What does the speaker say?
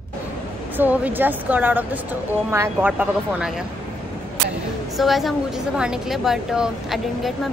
So we just got out of the store. Oh my God, पापा का phone आ गया। So guys, हम Gucci से बाहर निकले, but I didn't get my